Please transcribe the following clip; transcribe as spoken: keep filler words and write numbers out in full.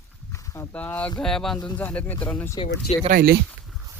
आता गया बांधून झाल्यात मित्रांनो, शेवटची एक राहिली.